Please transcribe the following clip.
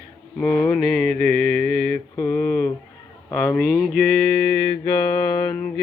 মনে রেখো আমি যে গান।